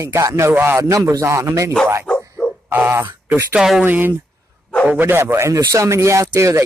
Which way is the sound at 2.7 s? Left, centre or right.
Right.